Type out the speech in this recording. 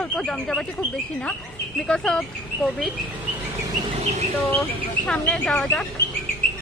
অল্প জমজমাটি, খুব বেশি না, because of Covid. তো সামনে যাওয়া যাক।